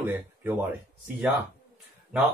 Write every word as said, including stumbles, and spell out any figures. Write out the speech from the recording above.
လည်းပြောပါတယ်။ See ya. Now.